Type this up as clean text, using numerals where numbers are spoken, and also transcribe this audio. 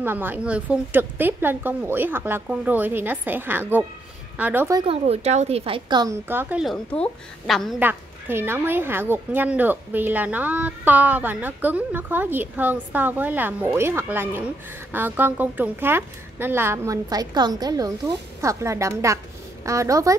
Mà mọi người phun trực tiếp lên con muỗi hoặc là con ruồi thì nó sẽ hạ gục. Đối với con ruồi trâu thì phải cần có cái lượng thuốc đậm đặc thì nó mới hạ gục nhanh được, vì là nó to và nó cứng, nó khó diệt hơn so với là muỗi hoặc là những con côn trùng khác, nên là mình phải cần cái lượng thuốc thật là đậm đặc. Đối với